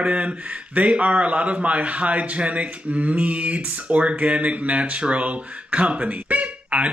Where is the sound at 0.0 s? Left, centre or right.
Right.